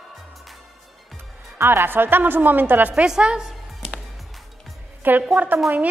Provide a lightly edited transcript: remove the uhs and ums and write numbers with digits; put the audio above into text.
Ahora soltamos un momento las pesas, que el cuarto movimiento